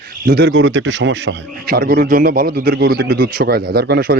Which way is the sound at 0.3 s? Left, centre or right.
Right.